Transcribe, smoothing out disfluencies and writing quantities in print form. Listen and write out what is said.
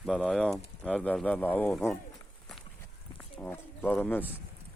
Belaya, her derde dava olan kurtlarımız.